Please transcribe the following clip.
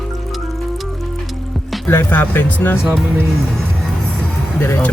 Life happens na. Kasama na yun. Diretso.